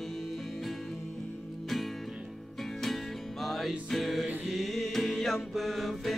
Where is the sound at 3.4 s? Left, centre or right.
Centre.